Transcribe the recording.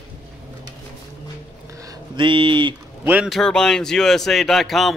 The WindTurbinesUSA.com